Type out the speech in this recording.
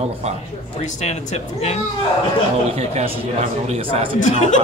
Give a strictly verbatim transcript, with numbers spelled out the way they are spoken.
Nullify. Restand a tip for game. Oh, we can't cast this. We don't have an Oni Assassin to nullify.